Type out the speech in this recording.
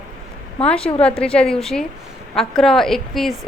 महाशिवरात्रीच्या दिवशी 11, 21.